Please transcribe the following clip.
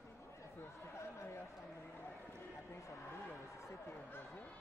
The first time I hear San Marino, I think San Marino is a city in Brazil.